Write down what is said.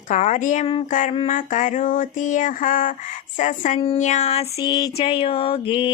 కార్యం కర్మ కరోతి యః స సన్యాసీ చ యోగి.